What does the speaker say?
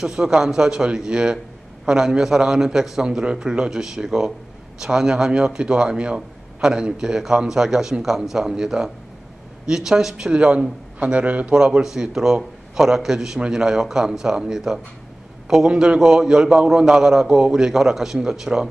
추수감사절기에 하나님의 사랑하는 백성들을 불러주시고 찬양하며 기도하며 하나님께 감사하게 하심 감사합니다. 2017년 한 해를 돌아볼 수 있도록 허락해 주심을 인하여 감사합니다. 복음 들고 열방으로 나가라고 우리에게 허락하신 것처럼.